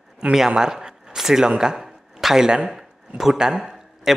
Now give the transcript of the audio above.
Myanmar, Sri Lanka, Thailand, Bhutan.